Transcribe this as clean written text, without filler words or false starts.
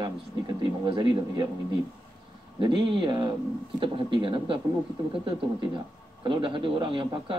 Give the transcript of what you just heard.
Disucikan Imam Ghazali dalam Ihya Ulumuddin. Jadi kita perhatikan apakah perlu kita berkata atau tidak. Kalau dah ada orang yang pakar.